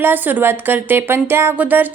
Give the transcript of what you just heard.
सुरुवात करते, पण त्या अगोदर.